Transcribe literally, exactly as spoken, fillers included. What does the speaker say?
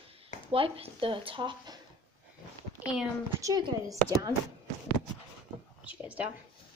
Wipe the top and put you guys down. Put you guys down.